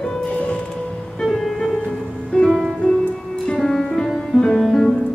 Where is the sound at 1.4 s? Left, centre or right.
Centre.